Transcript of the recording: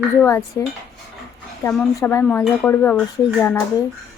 পুজো আছে। কেমন সবাই মজা করবে অবশ্যই জানাবে।